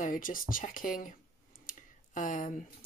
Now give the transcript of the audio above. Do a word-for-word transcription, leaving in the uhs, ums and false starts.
So just checking um,